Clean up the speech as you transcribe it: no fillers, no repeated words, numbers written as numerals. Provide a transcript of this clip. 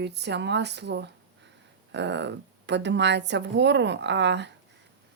Масло подимається вгору, а